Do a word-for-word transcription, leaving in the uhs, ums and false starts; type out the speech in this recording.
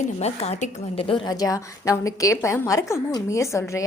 நம்ம கார்த்திக் வந்ததும், ராஜா நான் உனக்கு கேட்பேன், மறக்காம உண்மையே சொல்கிறேன்.